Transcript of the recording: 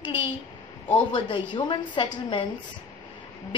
Over the human settlements.